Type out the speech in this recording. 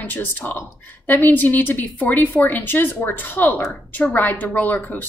Inches tall. That means you need to be 44 inches or taller to ride the roller coaster.